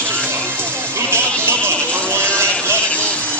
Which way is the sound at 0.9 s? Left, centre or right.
Right.